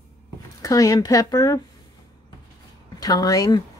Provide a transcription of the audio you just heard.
Cayenne pepper, thyme.